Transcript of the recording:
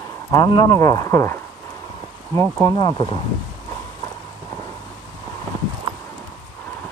あんなのが、これ、もうこんななったと。